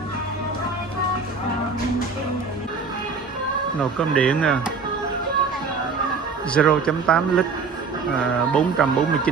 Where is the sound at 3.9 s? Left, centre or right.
Centre.